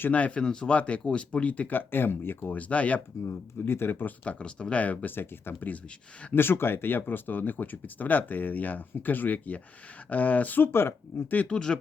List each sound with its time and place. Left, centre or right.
0.1 s speech: left
1.7 s speech: left
3.2 s speech: left
4.2 s speech: left
10.6 s speech: left
11.4 s speech: centre